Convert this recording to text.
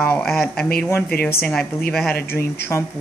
I made one video saying I believe I had a dream Trump